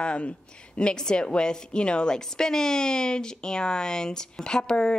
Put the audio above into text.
Mix it with, you know, like spinach and pepper.